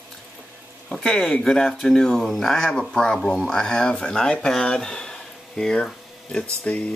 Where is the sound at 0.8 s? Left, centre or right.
Centre.